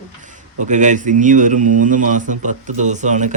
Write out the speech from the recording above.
Okay guys, ഇനി വെറും 3 മാസം 10 ദിവസമാണ്.